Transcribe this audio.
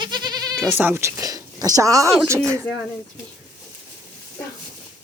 Красавчик. Красавчик. Зелений твій.